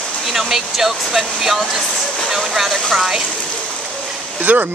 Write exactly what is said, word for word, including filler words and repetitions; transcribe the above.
You know, make jokes when we all just, you know, would rather cry. Is there a